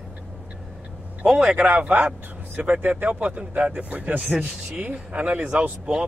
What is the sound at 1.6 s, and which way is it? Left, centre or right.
Speech, right.